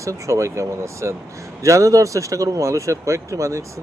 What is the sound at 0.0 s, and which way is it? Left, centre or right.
Speech, right.